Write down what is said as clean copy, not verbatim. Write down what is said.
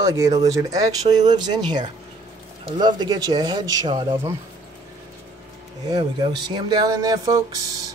Alligator lizard actually lives in here. I'd love to get you a headshot of him. There we go. See him down in there, folks?